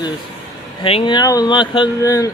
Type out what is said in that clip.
Just hanging out with my cousin.